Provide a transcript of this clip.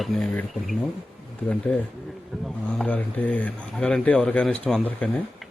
వేడుకుంటున్నాం. ఎందుకంటే నాన్నగారంటే ఎవరికైనా ఇష్టం, అందరికైనా.